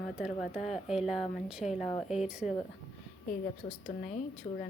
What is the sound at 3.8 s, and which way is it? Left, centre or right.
Speech, left.